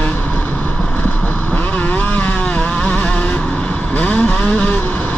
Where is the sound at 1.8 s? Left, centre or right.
Left.